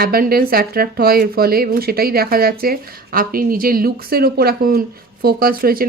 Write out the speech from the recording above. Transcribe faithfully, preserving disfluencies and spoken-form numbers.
Abundance attract হয় এর ফলে, এবং সেটাই দেখা যাচ্ছে আপনি নিজের লুকসের ওপর এখন ফোকাস রয়েছেন।